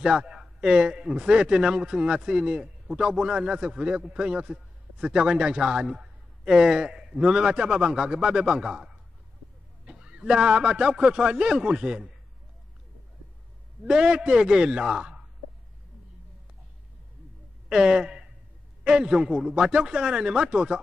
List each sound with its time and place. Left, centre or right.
0.0 s a man's voice: centre
13.8 s a man's voice: centre
17.6 s a man's voice: centre